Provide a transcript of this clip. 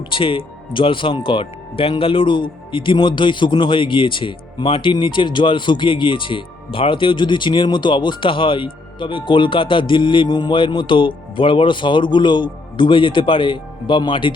উঠছে জল সংকট। বেঙ্গালুরু ইতিমধ্যেই শুকনো হয়ে গিয়েছে, মাটির নিচের জল শুকিয়ে গিয়েছে। ভারতেও যদি চীনের মতো অবস্থা হয়, তবে কলকাতা, দিল্লি, মুম্বইয়ের মতো বড় বড় শহরগুলোও ডুবে যেতে পারে বা মাটি।